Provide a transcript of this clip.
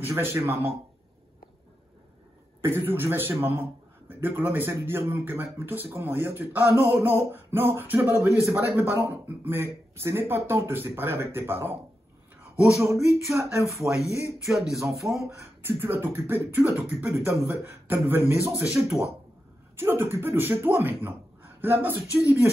Je vais chez maman. Petit truc, je vais chez maman. Mais dès que l'homme essaie de dire même que, mais toi, c'est comment hier tu... Ah non, non, non, tu n'es pas là pour venir séparer avec mes parents. Mais ce n'est pas tant te séparer avec tes parents. Aujourd'hui, tu as un foyer, tu as des enfants, tu dois t'occuper de ta nouvelle maison, c'est chez toi. Tu dois t'occuper de chez toi maintenant. Là-bas, tu dis bien.